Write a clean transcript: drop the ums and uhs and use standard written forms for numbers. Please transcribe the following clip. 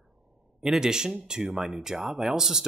In addition to my new job, I also